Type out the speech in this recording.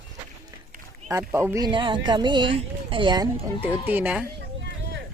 At pauwi na kami. Ayan, unti-unti na.